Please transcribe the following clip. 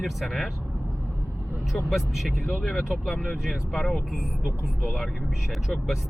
Bilirsen eğer çok basit bir şekilde oluyor ve toplamda ödeyeceğiniz para 39 dolar gibi bir şey. Çok basit.